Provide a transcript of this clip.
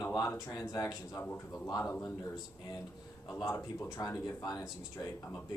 A lot of transactions. I've worked with a lot of lenders and a lot of people trying to get financing straight. I'm a big